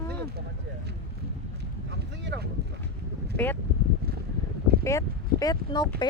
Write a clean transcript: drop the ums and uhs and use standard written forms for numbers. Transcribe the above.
เป็ด เป็ด เป็ด นกเป็ด